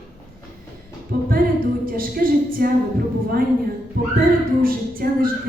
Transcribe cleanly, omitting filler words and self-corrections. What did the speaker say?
Попереду тяжке життя, випробування, попереду життя лиш.